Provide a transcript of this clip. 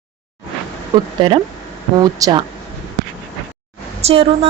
ഉത്തരം പൂച്ച.